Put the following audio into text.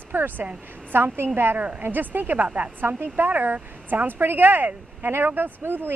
Person something better. And just think about that. Something better sounds pretty good, and it'll go smoothly.